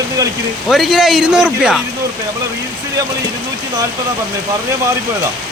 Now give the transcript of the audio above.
കളിക്കുന്നത്. 1 കിലോ 200 റുപ്യ. 200 റുപ്യ. നമ്മളെ റീൽസിൽ നമ്മൾ 240 പറഞ്ഞേ മാറിപ്പോയതാ.